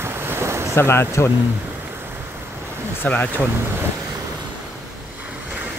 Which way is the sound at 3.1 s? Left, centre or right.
Left.